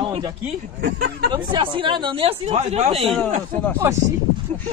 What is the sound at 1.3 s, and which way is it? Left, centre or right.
Speech, centre.